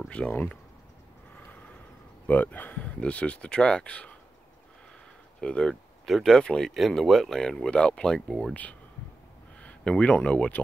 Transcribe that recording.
Zone. But this is the tracks. So they're definitely in the wetland without plank boards. And we don't know what's